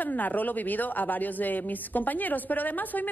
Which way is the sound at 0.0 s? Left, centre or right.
Left.